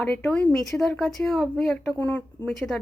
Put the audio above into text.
আর এটা ওই মেচেদার কাছে হবে একটা কোনো মেচেদার।